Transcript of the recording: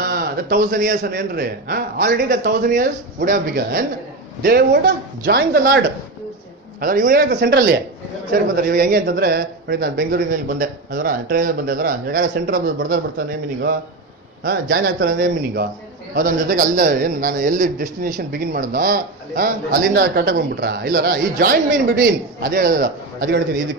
The 1000 years ಅಂದ್ರೆ ಏನ್ರಿ? Already the 1000 years would have begun, they would join the Lord. ಅದ್ರ ಇವ್ರು ಏನಾಗ್ತದೆ, ಸೆಂಟ್ರಲ್ಲಿ ಸೇರ್ಕೊಂತಾರೆ. ಇವಾಗ ಹೆಂಗೆ ಅಂತಂದ್ರೆ ನೋಡಿ, ನಾನು ಬೆಂಗಳೂರಿನಲ್ಲಿ ಬಂದೆ ಅದರ, ಟ್ರೈನಲ್ಲಿ ಬಂದೆ ಅದರ, ಯಾಕಂದ್ರೆ ಸೆಂಟ್ರಲ್ ಬರ್ತಾರೆ ಬರ್ತಾನೆ ಮೀನಿಂಗು, ಹಾಂ, ಜಾಯ್ನ್ ಆಗ್ತಾರೆ ಅಂದ್ರೆ ಮೀನಿಂಗು. ಅದು ನನ್ನ ಜೊತೆಗೆ ಅಲ್ಲೇ ಏನು ನಾನು ಎಲ್ಲಿ ಡೆಸ್ಟಿನೇಷನ್ ಬಿಗಿನ್ ಮಾಡ್ದೋ ಅಲ್ಲಿಂದ ಕರೆಕ್ಟಾಗಿ ಬಂದ್ಬಿಟ್ರಾ? ಇಲ್ಲರ ಈ join mean between ಅದೇ ಹೇಳೋದು. ಅದೇ ಹೇಳ್ತೀನಿ ಇದು.